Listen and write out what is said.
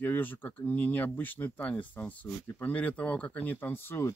Я вижу, как они необычный танец танцуют. И по мере того, как они танцуют,